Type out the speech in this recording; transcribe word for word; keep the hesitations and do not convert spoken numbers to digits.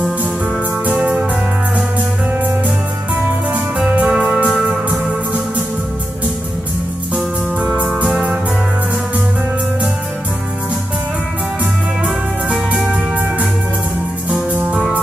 (no speech)